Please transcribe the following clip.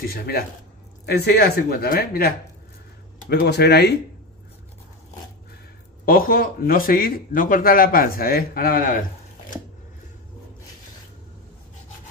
Mirá, enseguida se encuentran, ¿ves? Mirá. ¿Ves cómo se ven ahí? Ojo, no seguir, no cortar la panza, ¿eh? Ahora van a ver.